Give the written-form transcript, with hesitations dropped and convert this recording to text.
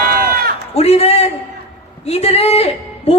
우리는 이들을